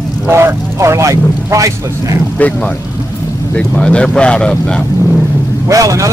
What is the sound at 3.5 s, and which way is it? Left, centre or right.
Speech, centre.